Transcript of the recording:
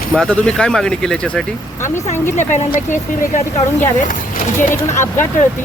मग आता तुम्ही काय मागणी केली याच्यासाठी? आम्ही सांगितलं पहिल्यांदा की स्पीड ब्रेकर आधी काढून घ्यावेत, जेणेकरून अपघात टळतील.